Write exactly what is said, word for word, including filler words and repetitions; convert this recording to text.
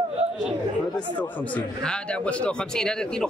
هذا ستة وخمسين. هذا هو ستة وخمسين، هذا اثنين.